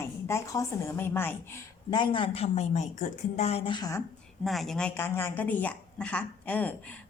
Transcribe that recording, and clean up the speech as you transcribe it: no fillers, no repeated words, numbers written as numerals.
ๆ ได้ข้อเสนอใหม่ ๆ ได้งานทำใหม่ ๆ เกิดขึ้นได้นะคะน่ะยังไงการงานก็ดีอะนะคะ เออ